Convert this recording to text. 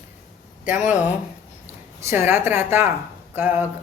त्यामुळं शहरात राहता का.